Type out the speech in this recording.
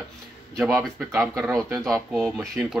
जब आप इस पर काम कर रहे होते हैं तो आपको मशीन को